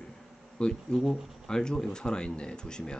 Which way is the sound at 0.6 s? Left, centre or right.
Centre.